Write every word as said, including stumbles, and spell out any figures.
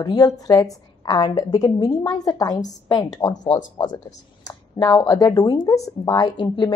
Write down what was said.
real threats, and they can minimize the time spent on false positives. Now, uh, they're doing this by implementing